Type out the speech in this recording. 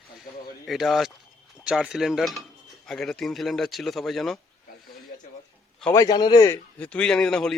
এটা 4 সিলিন্ডার, আগে এটা 3 সিলিন্ডার ছিল, সবাই জানো, সবাই জানে রে, যে তুই জানিস না হোলি।